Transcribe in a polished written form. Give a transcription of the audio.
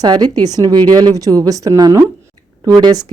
సారి తీసిన వీడియోలు ఇవి చూపిస్తున్నాను. 2 డేస్కి.